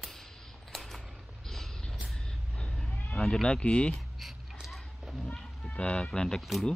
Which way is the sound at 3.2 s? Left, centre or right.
Centre.